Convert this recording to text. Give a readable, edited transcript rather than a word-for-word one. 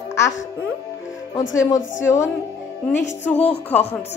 Achten, unsere Emotionen nicht zu hoch kochen zu